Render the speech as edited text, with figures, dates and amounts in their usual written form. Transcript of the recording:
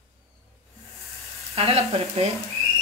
கடலைப்பருப்பு.